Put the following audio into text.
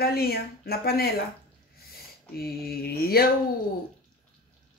Galinha na panela. E eu.